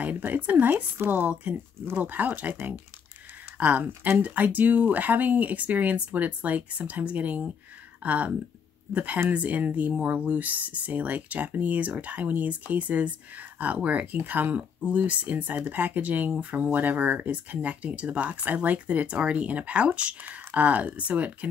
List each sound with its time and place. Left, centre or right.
0.0 s speech: right
3.5 s speech: centre